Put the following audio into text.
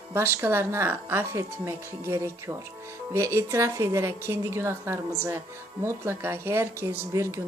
Başkalarına affetmek gerekiyor ve itiraf ederek kendi günahlarımızı mutlaka herkez bir gün.